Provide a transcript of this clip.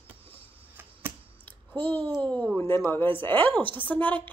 Nema veze. Evo, šta sam ja rekla?